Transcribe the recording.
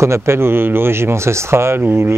Qu'on appelle le régime ancestral ou le